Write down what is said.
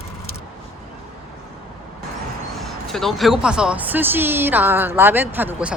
저 너무 배고파서 스시랑 라멘 파는 곳에.